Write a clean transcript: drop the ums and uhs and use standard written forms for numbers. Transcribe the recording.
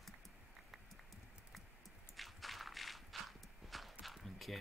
Okay.